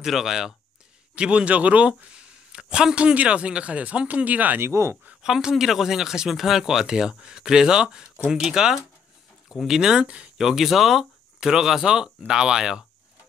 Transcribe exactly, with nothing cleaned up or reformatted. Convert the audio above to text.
들어가요. 기본적으로 환풍기라고 생각하세요. 선풍기가 아니고 환풍기라고 생각하시면 편할 것 같아요. 그래서 공기가, 공기는 여기서 들어가서 나와요.